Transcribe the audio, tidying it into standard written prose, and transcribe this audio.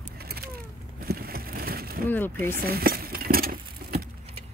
A little piercing.